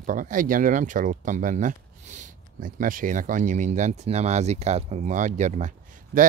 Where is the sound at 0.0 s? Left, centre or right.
Right.